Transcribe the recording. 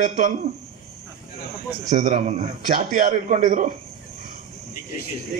ಎತ್ತವನು ಸಿದ್ದರಾಮಣ್ಣ. ಚಾಟಿ ಯಾರು ಇಟ್ಕೊಂಡಿದ್ರು?